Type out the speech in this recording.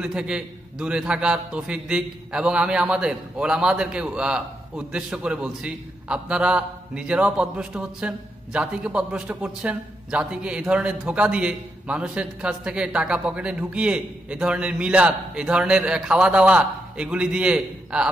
থেকে দূরে থাকার তৌফিক দিক। এবং আমি আমাদের ওলামাদেরকে উদ্দেশ্য করে বলছি, আপনারা নিজেরাও পথভ্রষ্ট হচ্ছেন, জাতিকে পথভ্রষ্ট করছেন, জাতিকে এই ধরনের ধোঁকা দিয়ে মানুষের কাছ থেকে টাকা পকেটে ঢুকিয়ে এ ধরনের মিলাদ, এ ধরনের খাওয়া দাওয়া এগুলি দিয়ে।